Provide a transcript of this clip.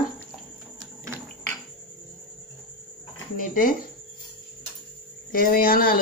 கிண்டிட்டு தேவையான அளவு.